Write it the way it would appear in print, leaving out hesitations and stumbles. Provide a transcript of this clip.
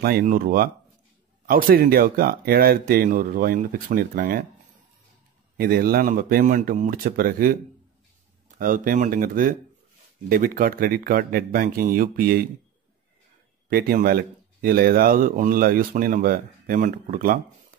800 ரூபா. Out side இந்தியாவுக்கு 7500 ரூபாய்ன்னு fix பண்ணியிருக்கிறாங்க. இது எல்லாம் நம்ம பேமெண்ட்டு முடித்த பிறகு, அதாவது பேமெண்ட்டுங்கிறது debit card, credit card, net banking, UPI, Paytm wallet, இதில் ஏதாவது ஒன்றில் யூஸ் பண்ணி நம்ம பேமெண்ட் கொடுக்கலாம்.